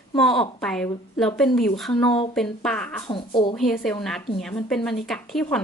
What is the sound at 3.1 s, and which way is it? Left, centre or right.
Speech, left.